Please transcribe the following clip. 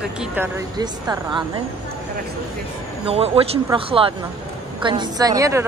Какие-то рестораны. Хорошо здесь. Но очень прохладно. Кондиционеры.